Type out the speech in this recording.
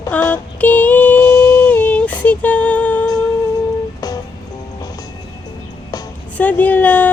Aking sigaw sa dilaw.